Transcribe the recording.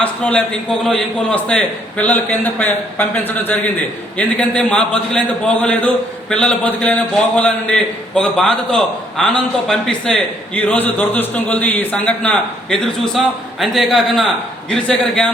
Master లేకపోతే ఇంకొకరు వస్తే పిల్లల కింద పంపించడం జరిగింది. ఎందుకంటే మా బతుకులైతే బాగోలేదు, పిల్లల బతుకులైనా బాగోవాలనండి ఒక బాధతో ఆనందంతో పంపిస్తే ఈ రోజు దురదృష్టం కొలిది ఈ సంఘటన ఎదురు చూసాం. అంతేకాకుండా గిరిశేఖర్.